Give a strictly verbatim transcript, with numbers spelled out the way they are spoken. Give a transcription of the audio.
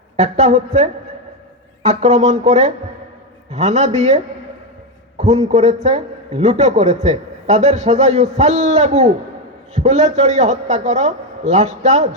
একটা হচ্ছে আক্রমণ করে হানা দিয়ে খুন করেছে, লুটো করেছে, তাদের সাজা ইউসাল্লাবু, শুলে চড়িয়ে হত্যা করো, লাশটা।